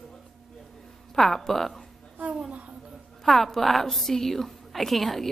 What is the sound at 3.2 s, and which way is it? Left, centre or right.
A woman's voice, centre.